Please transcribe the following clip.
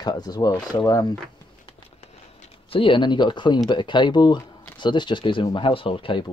cutters as well. So yeah, and then you got a clean bit of cable. So this just goes in with my household cable.